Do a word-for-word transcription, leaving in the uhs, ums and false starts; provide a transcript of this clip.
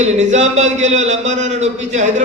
నిజామాబాద్కి వెళ్ళి వాళ్ళ అమ్మా నాన్న నొప్పించి హైదరాబాద్.